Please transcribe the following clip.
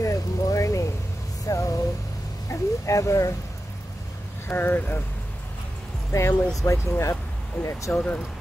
Good morning. So, have you ever heard of families waking up and their children